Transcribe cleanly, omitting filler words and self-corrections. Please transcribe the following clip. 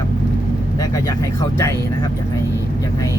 แต่ก็อยากให้เข้าใจนะครับ อยากให้